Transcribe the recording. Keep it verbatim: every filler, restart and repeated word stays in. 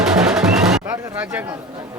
భారత రాజ్యాంగం.